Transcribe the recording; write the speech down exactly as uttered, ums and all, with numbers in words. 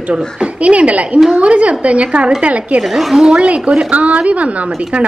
ഇനി ഉണ്ടല്ലോ ഈ മോര് ചേർത്ത് കഴിഞ്ഞാൽ കറി തിളക്കരുത്, മുകളിലേക്ക് ഒരു ആവി വന്നാൽ മതി. കണ്ട?